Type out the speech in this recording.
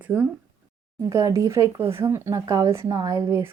ఇంకా deep fry కోసం నాకు కావాల్సిన ఆయిల్.